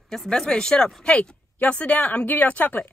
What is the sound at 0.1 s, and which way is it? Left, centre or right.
Speech, centre.